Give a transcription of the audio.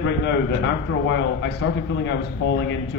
Right now that after a while I started feeling I was falling into